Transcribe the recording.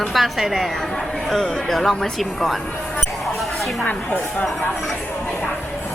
น้ำตาลทรายแดง เออ เดี๋ยวลองมาชิมก่อน ชิมมันโถก่อน